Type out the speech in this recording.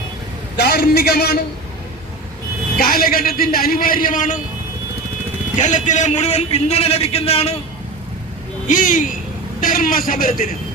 ധാർമ്മികമാണ്, കാലഘട്ടത്തിന്റെ അനിവാര്യമാണ്, കേരളത്തിലെ മുഴുവൻ പിന്തുണ ലഭിക്കുന്നതാണ് ഈ ധർമ്മ സമരത്തിന്.